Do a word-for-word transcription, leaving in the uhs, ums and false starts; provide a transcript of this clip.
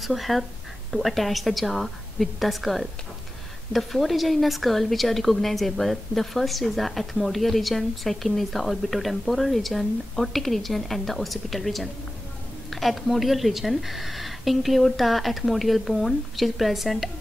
Help to attach the jaw with the skull. The four regions in a skull which are recognizable, the first is the ethmoidal region, second is the orbitotemporal region, otic region and the occipital region. Ethmoidal region include the ethmoidal bone, which is present.